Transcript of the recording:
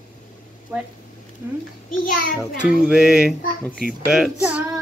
What? Altuve, Mookie Betts.